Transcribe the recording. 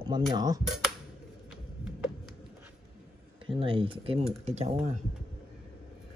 Mâm nhỏ. Cái này cái cháu.